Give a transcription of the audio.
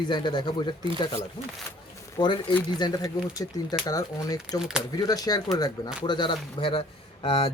ডিজাইনটা দেখাবো, এটা তিনটা কালার। পরের এই ডিজাইনটা থাকবে হচ্ছে তিনটা কালার, অনেক চমৎকার। ভিডিওটা শেয়ার করে রাখবেন আপুরা, যারা ভাইরা।